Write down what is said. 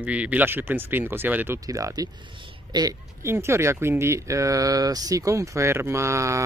Vi lascio il print screen così avete tutti i dati. E in teoria quindi si conferma.